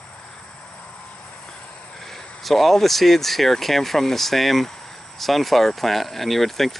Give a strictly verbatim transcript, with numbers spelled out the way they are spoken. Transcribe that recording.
So all the seeds here came from the same sunflower plant, and you would think